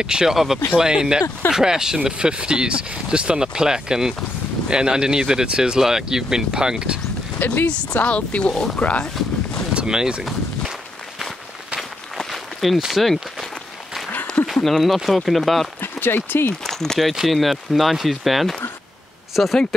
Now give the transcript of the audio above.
Picture of a plane that crashed in the 50s, just on the plaque, and underneath it it says, like, you've been punked. At least it's a healthy walk, right? It's amazing. In sync. And I'm not talking about JT. JT in that 90s band. So I think